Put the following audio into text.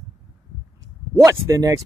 What's the next